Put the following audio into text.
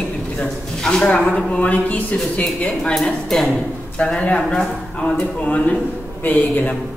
আমরা আমাদের প্রমাণে কি ছিল? Sec A minus tan A। তাহলে আমরা আমাদের প্রমাণে পেয়ে গেলাম।